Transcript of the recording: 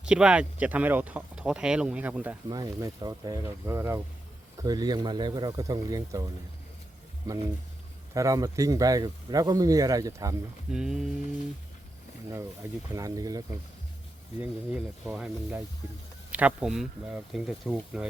คิดว่าจะทำให้เราท้อแท้ลงไหมครับคุณตา ไม่ท้อแท้เราเพราะเราเคยเลี้ยงมาแล้วก็เราก็ต้องเลี้ยงต่อเนี่ยมันถ้าเรามาทิ้งไปเราก็ไม่มีอะไรจะทำเนาะ อืม เราอายุขนาดนี้แล้วก็เลี้ยงอย่างนี้แหละพอให้มันได้กิน ครับผม แบบถึงจะถูกหน่อย